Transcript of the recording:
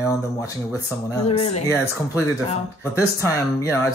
own than watching it with someone else. Really? Yeah, it's completely different. Wow. But this time, you know, I